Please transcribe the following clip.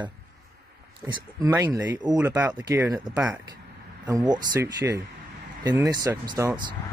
It's mainly all about the gearing at the back and what suits you. In this circumstance,